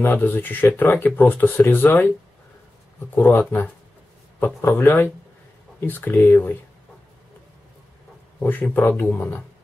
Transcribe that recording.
Надо зачищать траки, просто срезай, аккуратно подправляй и склеивай. Очень продумано.